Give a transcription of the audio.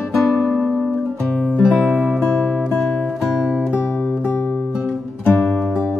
(no speech)